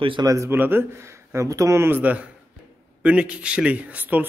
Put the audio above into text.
Qo'ysalaringiz bo'ladi. Bu tomonimizda 12 kishilik stol.